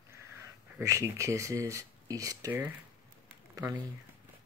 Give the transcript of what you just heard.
Hershey Kisses Easter Bunny.